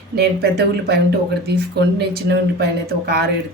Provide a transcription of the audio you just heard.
నేను పెద్ద ఉల్లిపాయ ఉంటే ఒకటి తీసుకోండి, నేను చిన్న ఉల్లిపాయలు అయితే ఒక 6-7.